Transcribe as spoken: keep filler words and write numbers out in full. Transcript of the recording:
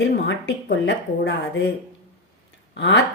மாட்டிக்கொள்ளக்கூடாது.